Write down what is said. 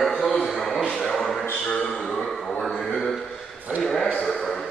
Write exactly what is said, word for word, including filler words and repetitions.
Closing on Wednesday, I want to make sure that we would have coordinated it. I even asked her if I could.